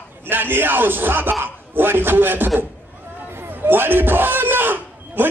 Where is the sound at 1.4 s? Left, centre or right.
Right.